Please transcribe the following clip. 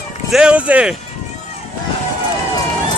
זהו זה!